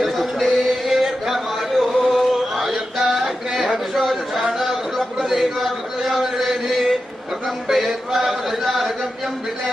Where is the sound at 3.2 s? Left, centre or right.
Centre.